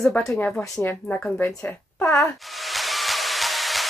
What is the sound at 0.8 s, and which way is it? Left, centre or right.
Speech, left.